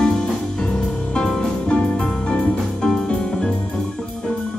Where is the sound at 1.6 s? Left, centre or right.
Left.